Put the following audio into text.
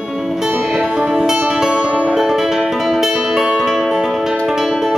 Yeah.